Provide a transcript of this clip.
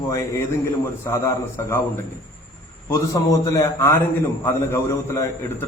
പോയ ഏതെങ്കിലും ഒരു സാധാരണ സഖാവുണ്ടെങ്കിൽ, പൊതുസമൂഹത്തിലെ ആരെങ്കിലും അതിനെ ഗൗരവത്തിൽ.